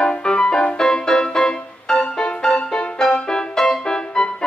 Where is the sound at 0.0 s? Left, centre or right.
Left.